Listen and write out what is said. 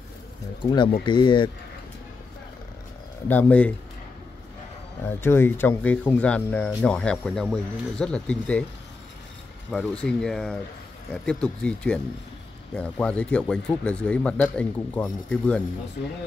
Cũng là một cái đam mê chơi trong cái không gian nhỏ hẹp của nhà mình nhưng rất là tinh tế. Và Đỗ Sinh tiếp tục di chuyển qua giới thiệu của anh Phúc là dưới mặt đất anh cũng còn một cái vườn.